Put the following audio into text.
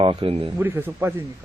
아, 그렇네. 물이 계속 빠지니까.